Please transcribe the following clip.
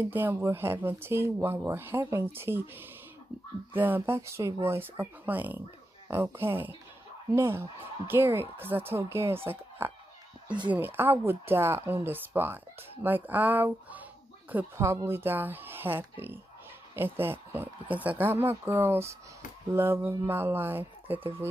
Down, we're having tea. While we're having tea, the Backstreet Boys are playing. Okay. Now, Gary, because I told Gary, it's like, excuse me, I would die on the spot. Like, I could probably die happy at that point because I got my girls, love of my life, that the